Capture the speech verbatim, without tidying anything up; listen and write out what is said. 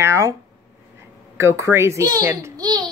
Now, go crazy, kid.